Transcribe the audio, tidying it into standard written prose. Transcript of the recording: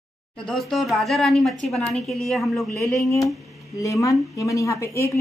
तो दोस्तों राजा रानी मच्छी बनाने के लिए हम लोग ले लेंगे लेमन। ये मैंने यहाँ पे एक